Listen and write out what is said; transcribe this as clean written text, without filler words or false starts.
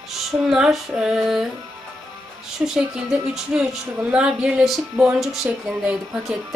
Şunlar şu şekilde üçlü üçlü, bunlar birleşik boncuk şeklindeydi pakette.